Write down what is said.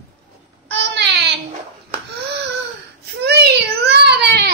Oh man! Free rabbit!